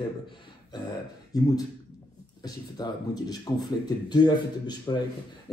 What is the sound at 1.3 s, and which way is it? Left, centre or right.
Speech, centre.